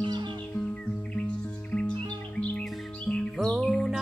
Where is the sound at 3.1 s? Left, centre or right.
Centre.